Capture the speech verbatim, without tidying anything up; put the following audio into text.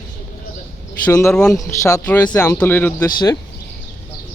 সুন্দরবন সাত রয়েছে আমতলির উদ্দেশ্যে।